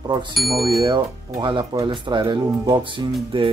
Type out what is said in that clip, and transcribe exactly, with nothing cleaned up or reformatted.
Próximo video, ojalá poderles traer el unboxing de